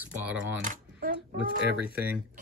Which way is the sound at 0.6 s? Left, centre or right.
Right.